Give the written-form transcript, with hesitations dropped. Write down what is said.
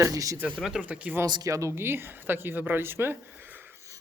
40 cm, taki wąski, a długi. Taki wybraliśmy.